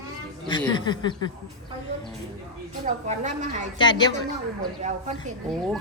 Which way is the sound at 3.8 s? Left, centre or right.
Centre.